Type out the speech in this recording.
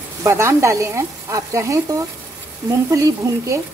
बादाम डाले हैं, आप चाहें तो मूंगफली भून के।